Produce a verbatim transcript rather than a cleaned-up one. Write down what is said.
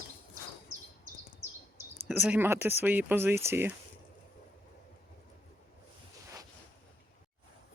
Займати свої позиції.